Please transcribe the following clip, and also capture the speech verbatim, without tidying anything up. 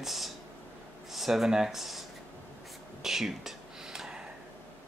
It's seven x cubed.